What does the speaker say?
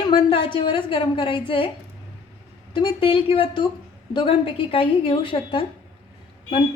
मंद आचेवरच गरम करायचं आहे. तुम्ही तेल किंवा तूप दोघांपैकी काहीही घेऊ शकता, पण.